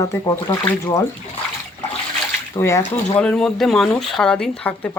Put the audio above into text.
তাতে কতটা করে জল, তো এত জলের মধ্যে মানুষ সারাদিন থাকতে পারে।